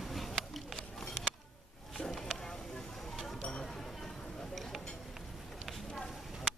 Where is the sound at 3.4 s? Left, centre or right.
Left.